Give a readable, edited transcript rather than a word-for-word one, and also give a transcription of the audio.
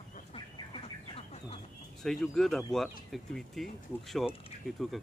Saya juga dah buat aktiviti workshop, iaitu.